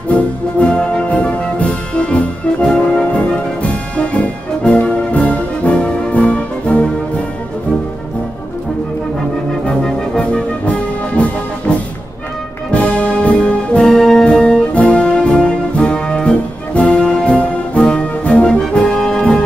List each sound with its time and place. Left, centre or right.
0.1 s music: centre
9.7 s music: centre
12.7 s brass instrument: centre